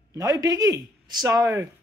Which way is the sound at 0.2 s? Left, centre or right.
Right.